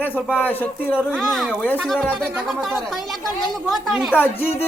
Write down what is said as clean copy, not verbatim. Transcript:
ಸ್ವಲ್ಪ ಶಕ್ತಿ ಇರೋರು, ಇನ್ನು ವಯಸ್ಸಿರೋರು ಆದ್ರೆ ತಗೊಂಬರ್ತಾರೆ. ಕೈಲಾಗ ಎಲ್ಲಿ ಹೋಗ್ತಾಳೆ? ಇಂಥ ಅಜ್ಜಿ.